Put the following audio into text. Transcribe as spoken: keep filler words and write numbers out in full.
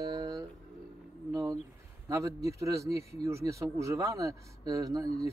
No, nawet niektóre z nich już nie są używane.